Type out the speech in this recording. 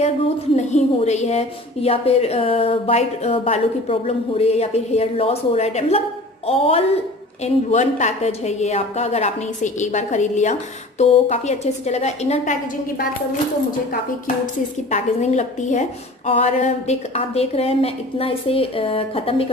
Hair growth नहीं हो रही है या फिर वाइट बालों की प्रॉब्लम हो रही है या फिर हेयर लॉस हो रहा है, मतलब all in one package है ये आपका। अगर आपने इसे एक बार ख़रीद लिया तो काफ़ी अच्छे से चलेगा। इनर पैकेजिंग की बात करूँ तो मुझे काफ़ी क्यूट सी इसकी पैकेजिंग लगती है और आप देख रहे हैं मैं इतना इसे ख़त्म भी।